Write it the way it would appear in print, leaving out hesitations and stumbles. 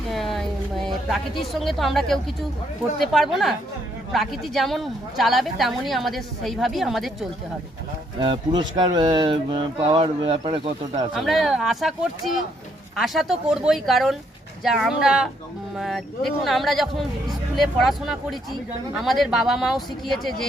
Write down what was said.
প্রাকৃতির সঙ্গে তো আমরা কেউ কিছু করতে পারবো না, প্রাকৃতি যেমন চালাবে তেমনই আমাদের সেইভাবেই আমাদের চলতে হবে। পুরস্কার পাওয়ার ব্যাপারে কতটা আশা? আমরা আশা করছি, আশা তো করবই, কারণ যা আমরা দেখুন, আমরা যখন স্কুলে পড়াশোনা করেছি, আমাদের বাবা মাও শিখিয়েছে যে।